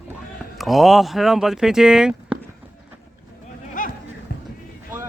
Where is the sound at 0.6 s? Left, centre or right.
Centre.